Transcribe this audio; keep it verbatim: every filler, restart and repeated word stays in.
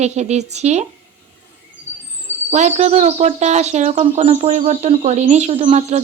রেখে দিচ্ছি। ওয়ার্ডরোবের ওপরটা সেরকম কোনো পরিবর্তন করিনি, শুধুমাত্র।